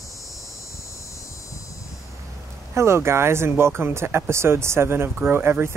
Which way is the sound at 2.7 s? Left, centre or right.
Right.